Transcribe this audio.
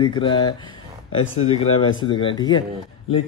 दिख रहा है, ऐसे दिख रहा है, वैसे दिख रहा है, ठीक है। लेकिन।